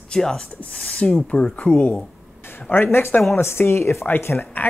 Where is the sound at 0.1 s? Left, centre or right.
Centre; by 2.0 s left.